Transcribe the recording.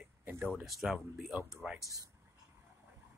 And those that strive to be of the righteous.